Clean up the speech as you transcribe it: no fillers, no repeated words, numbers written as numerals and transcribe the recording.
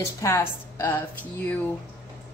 This past few